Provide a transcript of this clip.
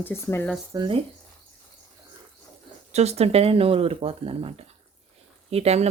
మంచి స్మెల్ వస్తుంది, చూస్తుంటేనే నోరు ఊరిపోతుంది అనమాట. ఈ టైంలో.